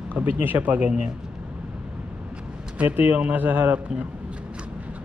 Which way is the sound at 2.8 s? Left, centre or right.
Right.